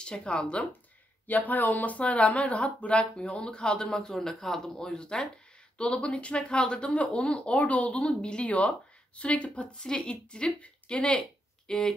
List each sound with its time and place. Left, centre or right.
0.0 s speech: left
1.2 s speech: left
11.1 s a sound: centre